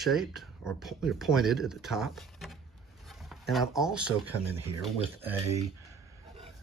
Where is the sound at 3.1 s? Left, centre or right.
Centre.